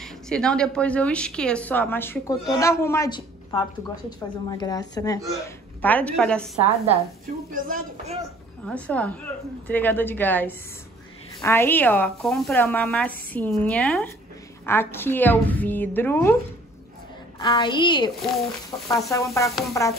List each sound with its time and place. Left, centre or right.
0.0 s speech: centre
4.5 s speech: centre
7.5 s speech: right
8.6 s speech: centre
17.4 s speech: centre